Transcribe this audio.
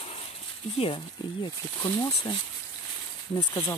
Є квітконоси. Не сказала.